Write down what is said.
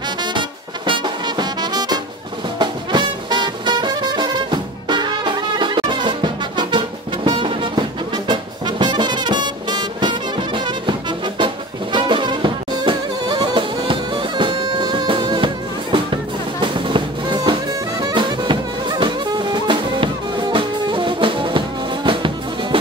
(no speech)